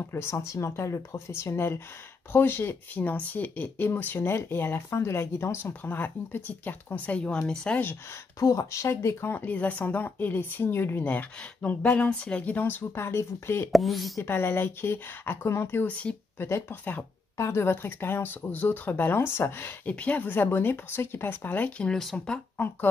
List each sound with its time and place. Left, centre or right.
0.1 s speech: left
7.2 s speech: centre
8.4 s speech: left
13.7 s a woman's voice: centre
14.2 s speech: left
16.4 s speech: left
19.9 s speech: centre